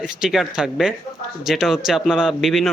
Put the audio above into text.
Sticker থাকবে, যেটা হচ্ছে আপনারা বিভিন্ন।